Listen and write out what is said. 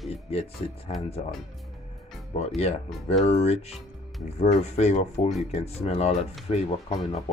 it gets its hands on. But yeah, very rich, very flavorful. You can smell all that flavor coming up.